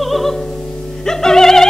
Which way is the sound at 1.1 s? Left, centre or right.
Centre.